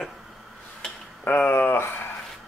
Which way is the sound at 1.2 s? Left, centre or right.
Left.